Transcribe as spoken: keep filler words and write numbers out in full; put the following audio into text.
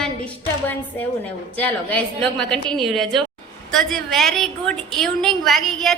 Disturbance એવું ને એવું. ચાલો ગાઈસ, બ્લોગમાં કન્ટિન્યુ રહેજો. તો જે very good evening, વાગી ગયા.